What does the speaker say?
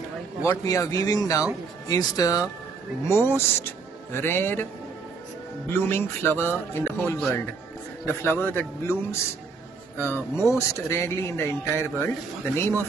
What we are weaving now is the most rare blooming flower in the whole world. The flower that blooms most rarely in the entire world. The name of